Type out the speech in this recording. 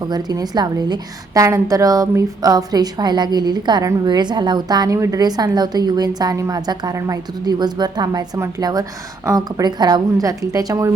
वगैरे तिनेच लावलेले. त्यानंतर मी फ्रेश व्हायला गेलेली, कारण वेळ झाला होता आणि मी ड्रेस आणला होता युवेनचा आणि माझा, कारण माहीत होतं दिवसभर थांबायचं म्हटल्यावर कपडे खराब होऊन जातील, त्याच्यामुळे.